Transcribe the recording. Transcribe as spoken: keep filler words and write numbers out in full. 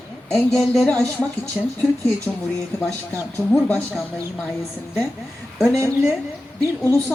Engelleri aşmak için Türkiye Cumhuriyeti Başkan, Cumhurbaşkanlığı himayesinde önemli bir ulusal